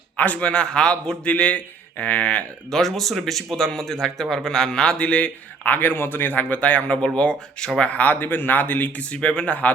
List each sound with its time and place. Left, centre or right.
0.2 s a man's voice: left
2.6 s speech: centre
7.8 s a man's voice: left